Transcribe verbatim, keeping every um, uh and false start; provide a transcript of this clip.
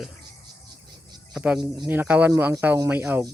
Kapag ninakawan mo ang taong may A U G.